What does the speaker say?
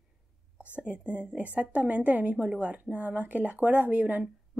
Exactamente en el mismo lugar, nada más que las cuerdas vibran.